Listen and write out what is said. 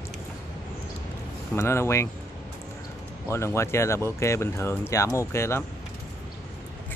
Mà nó đã quen. Mỗi lần qua chơi là ok bình thường, chạm ok lắm.